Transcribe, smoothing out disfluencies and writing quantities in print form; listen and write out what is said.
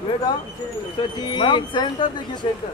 बेटा ma'am centre देखिए, centre.